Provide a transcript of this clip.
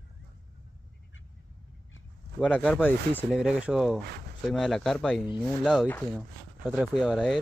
Igual la carpa es difícil, mirá que yo soy más de la carpa y en ningún lado, viste, no. La otra vez fui a Varadero.